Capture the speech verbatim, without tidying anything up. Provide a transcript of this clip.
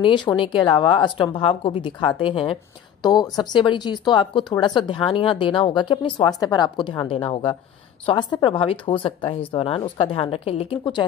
होने के अलावा अष्टम भाव को भी दिखाते हैं। तो सबसे बड़ी चीज़ तो आपको थोड़ा सा ध्यान यहाँ देना होगा कि अपने स्वास्थ्य पर आपको ध्यान देना होगा। स्वास्थ्य प्रभावित हो सकता है इस दौरान, उसका ध्यान रखें। लेकिन कुछ।